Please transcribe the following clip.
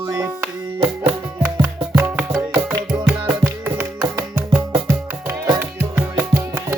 2 3, এই তো গোনার দিন। 1 2।